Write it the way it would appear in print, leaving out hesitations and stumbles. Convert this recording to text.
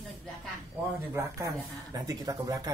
Di belakang. Oh, di belakang. Ya. Nanti kita ke belakang.